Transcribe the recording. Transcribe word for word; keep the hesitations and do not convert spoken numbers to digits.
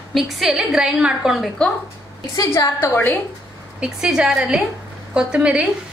ಮಿಕ್ಸಿಯಲ್ಲಿ ಗ್ರೈಂಡ್ ಮಾಡ್ಕೊಳ್ಬೇಕು. Mixie jar ತಗೊಳ್ಳಿ. ಮಿಕ್ಸಿ ಜಾರಲ್ಲಿ ಕೊತ್ತಂಬರಿ.